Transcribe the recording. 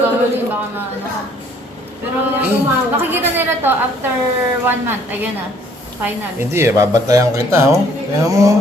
Bawal yun, baka maano ka. Pero makikita nila to after one month. Ayan na. Final. Hindi eh, babantayan kita, oh. Kaya mo.